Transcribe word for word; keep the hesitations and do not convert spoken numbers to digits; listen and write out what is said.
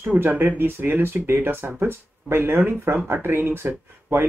To generate these realistic data samples by learning from a training set while